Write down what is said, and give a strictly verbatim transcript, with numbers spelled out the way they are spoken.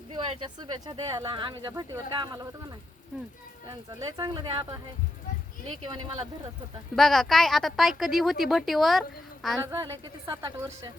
दिवाळीच्या शुभेच्छा द्यायला आम्ही ज्या भटीवर कामाला होतो ना, त्यांचं लय चांगलं ते आप आहे. लेकी म्हणे मला धरत होता. बघा काय आता ताई कधी होती भट्टीवर? मला झालं किती सात आठ वर्ष.